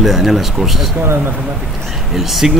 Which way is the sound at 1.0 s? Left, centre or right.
Right.